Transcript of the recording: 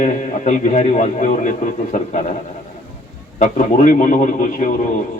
ಅಟಲ್ ಬಿಹಾರಿ ವಾಜಪೇಯಿ ಅವರ ನೇತೃತ್ವದ ಸರ್ಕಾರ, ಡಾಕ್ಟರ್ ಮುರಳಿ ಮನೋಹರ್ ಜೋಶಿ ಅವರು.